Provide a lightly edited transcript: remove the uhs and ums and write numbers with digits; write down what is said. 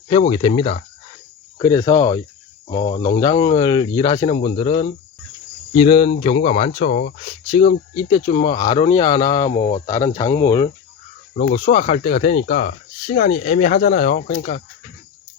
회복이 됩니다. 그래서 뭐 농장을 일하시는 분들은 이런 경우가 많죠. 지금 이때쯤 뭐 아로니아나 뭐 다른 작물 이런 걸 수확할 때가 되니까 시간이 애매하잖아요. 그러니까.